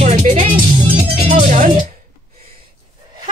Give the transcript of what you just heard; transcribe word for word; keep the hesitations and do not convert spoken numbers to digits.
For a minute. Hold on.